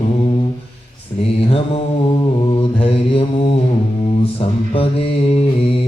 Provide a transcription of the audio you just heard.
స్నేహము ధైర్యము సంపదే.